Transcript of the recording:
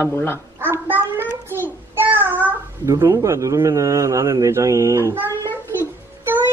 몰라. 아빠만 기도. 누르는 거야. 누르면은 안에 내장이. 아빠만 기도.